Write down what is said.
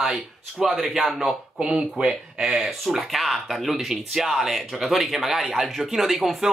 Squadre che hanno comunque sulla carta, nell'11 iniziale, giocatori che magari al giochino dei confronti.